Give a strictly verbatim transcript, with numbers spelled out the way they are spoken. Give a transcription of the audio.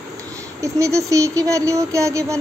इसमें जो सी की वैल्यू वो क्या गिवन?